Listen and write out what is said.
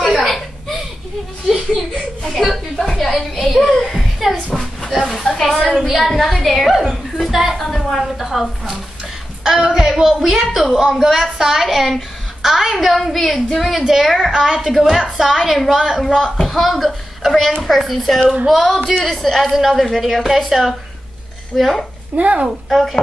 Okay. Your tongue out and you ate it. That was fun. That was Okay, so we got another dare. Who's that other one with the hug from? Okay, well, we have to go outside, and I am going to be doing a dare. I have to go outside and hug a random person. So we'll do this as another video, okay? So we don't? No. Okay.